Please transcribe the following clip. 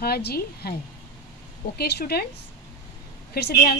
जी हैं। Okay students, फिर से ध्यान।